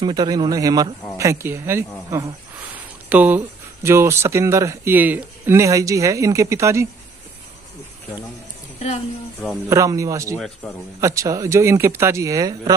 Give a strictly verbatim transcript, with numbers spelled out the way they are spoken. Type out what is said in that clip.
Metre इन्होंने hammer फेंकी है, है जी। हाँ हाँ। तो जो सतिंदर ये नेहाई जी है, इनके पिताजी क्या नाम? राम रामनिवास जी। एक्सपायर हो गए। अच्छा, जो इनके पिताजी है।